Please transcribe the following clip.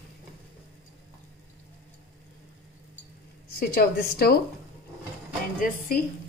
Switch off the stove and just see.